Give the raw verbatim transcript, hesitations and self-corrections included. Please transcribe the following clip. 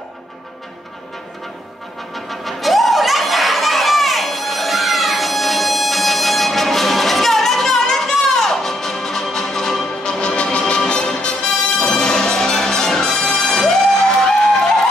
Woo! Let's go, let's go, let's go!